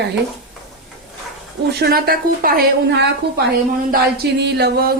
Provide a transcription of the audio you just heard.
आहे. उष्णता खूप आहे, उन्हाळा खूप आहे, म्हणून दालचिनी, लवंग.